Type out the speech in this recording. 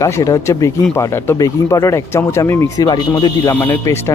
সেটা হচ্ছে baking powder. তো বেকিং পাউডার 1 চামচ আমি মিক্সির বাটির মধ্যে দিলাম, মানে পেস্টটার।